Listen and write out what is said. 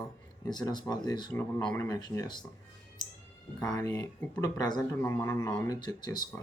Insurance policy తీసుకున్నప్పుడు nominee mention చేస్తాం. కానీ ఇప్పుడు ప్రజెంట్ మనం నామినీ చెక్ చేసుకోవాలి.